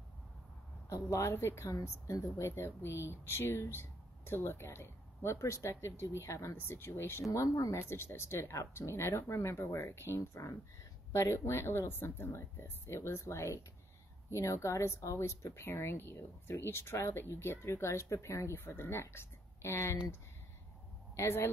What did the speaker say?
A lot of it comes in the way that we choose to look at it. What perspective do we have on the situation? One more message that stood out to me, and I don't remember where it came from, but it went a little something like this. It was like, God is always preparing you. Through each trial that you get through, God is preparing you for the next. And as I